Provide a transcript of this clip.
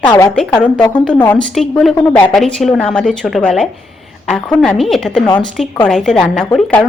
তাওয়াতে, কারণ তখন তো ননস্টিক বলে কোনো ব্যাপারই ছিল না আমাদের ছোটোবেলায়। এখন আমি এটাতে ননস্টিক কড়াইতে রান্না করি, কারণ